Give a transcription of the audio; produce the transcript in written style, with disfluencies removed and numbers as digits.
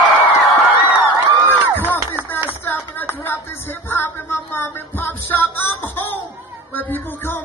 My coffee's not stopping. I drop this hip hop in my mom and pop shop. I'm home where people come.